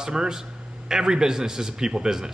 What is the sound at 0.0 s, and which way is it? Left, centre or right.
Speech, right.